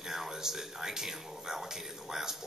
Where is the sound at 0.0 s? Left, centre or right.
Centre.